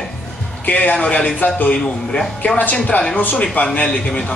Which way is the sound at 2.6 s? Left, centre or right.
Left.